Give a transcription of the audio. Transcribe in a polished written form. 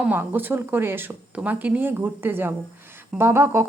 মা, গোসল করে এসো, তোমাকে নিয়ে ঘুরতে যাব। বাবা।